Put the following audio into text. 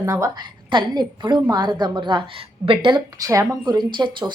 తల్లి ఎప్పుడూ మారదమురా, బిడ్డల క్షేమం గురించే.